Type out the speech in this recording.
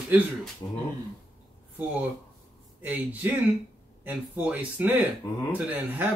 Israel. For a gin and for a snare to the